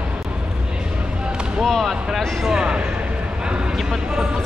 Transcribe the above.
Вот, хорошо. Не подпускай.